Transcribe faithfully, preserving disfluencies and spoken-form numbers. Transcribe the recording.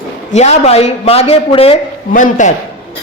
या बाई मागे पुढे म्हणतात.